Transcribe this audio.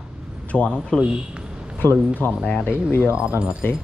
ជ័រហ្នឹងភ្លឺភ្លឺធម្មតាទេវាអត់ងឹតទេ។